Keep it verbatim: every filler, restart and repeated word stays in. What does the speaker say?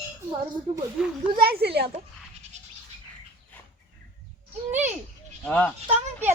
મારું બધું બધું ઊંધું જાય છે લ્યા તો. નહીં. હા. તમે.